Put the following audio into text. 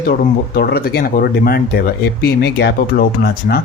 தொடுறதுக்கு எனக்கு ஒரு டிமாண்ட் தேவை. எப்பயுமே கேப் அப்பில் ஓப்பன் ஆச்சுன்னா.